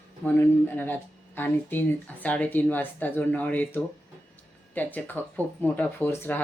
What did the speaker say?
म्हणून आणि 3-3:30 वाजता जो नळ येतो त्याचे खूप मोठा फोर्स राहतो.